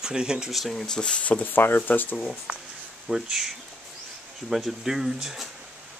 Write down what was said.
Pretty interesting. It's for the Fyre Festival, which is a bunch of dudes.